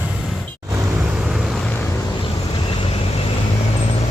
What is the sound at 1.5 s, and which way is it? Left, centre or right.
Vehicle, centre.